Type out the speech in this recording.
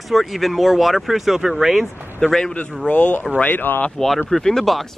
Fort even more waterproof, so if it rains, the rain will just roll right off, waterproofing the box.